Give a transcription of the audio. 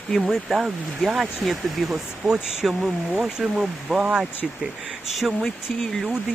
І ми так вдячні Тобі, Господь, що ми можемо бачити, що ми ті люди,